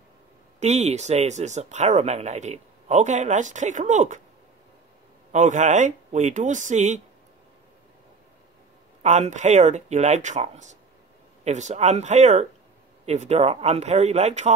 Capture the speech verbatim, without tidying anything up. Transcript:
D says it's paramagnetic. Okay, let's take a look. Okay, we do see unpaired electrons. If it's unpaired, if there are unpaired electrons,